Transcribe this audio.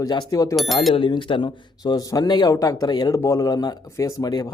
ಜಾಸ್ತಿ ಹೊತ್ತು ಇವತ್ತು ಆಡಲಿಲ್ಲ ಲಿವಿಂಗ್ಸ್ಟನ್ನು. ಸೊ 0ಗೆ ಔಟ್ ಆಗ್ತಾರೆ, ಎರಡು ಬಾಲ್ಗಳನ್ನು ಫೇಸ್ ಮಾಡಿ.